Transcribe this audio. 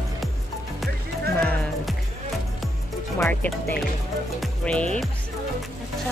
Mag market day. Grapes.